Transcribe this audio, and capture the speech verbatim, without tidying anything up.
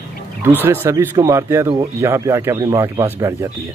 दूसरे सभी इसको मारते हैं तो वो यहाँ पे आके अपनी माँ के पास बैठ जाती है।